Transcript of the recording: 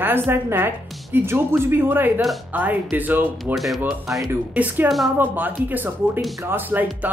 Has that knack कि जो कुछ भी हो रहा है इधर, I deserve whatever I do. इसके अलावा बाकी के supporting cast like